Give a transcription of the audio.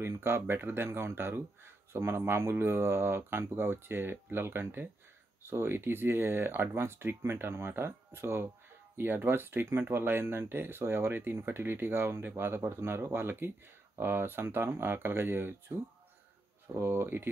ఇంకా బెటర్ దెన్గా ఉంటారు. సో మన మామూలు కాన్పుగా వచ్చే పిల్లల కంటే. So it is a advance treatment అనమాట. సో ఈ అడ్వాన్స్ ట్రీట్మెంట్ వల్ల ఏంటంటే, సో ఎవరైతే ఇన్ఫర్టిలిటీగా ఉండే బాధపడుతున్నారో వాళ్ళకి సంతానం కలగజేయవచ్చు. So it.